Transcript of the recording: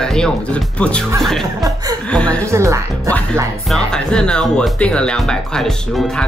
因为我们就是不出门，我们就是懒懒。然后反正呢，我订了200块的食物，他。